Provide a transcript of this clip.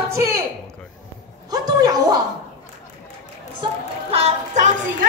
次嚇都有啊！嗱，暫時而家。